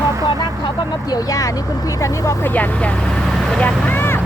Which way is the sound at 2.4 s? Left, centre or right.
Left.